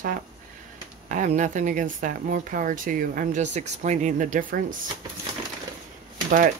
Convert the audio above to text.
Top. I have nothing against that. More power to you. I'm just explaining the difference. But